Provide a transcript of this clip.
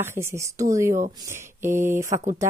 Estudio, facultad.